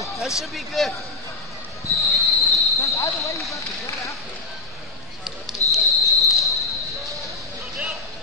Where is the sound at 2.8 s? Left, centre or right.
Left.